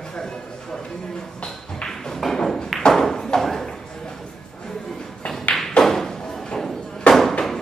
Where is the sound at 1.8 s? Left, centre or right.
Centre.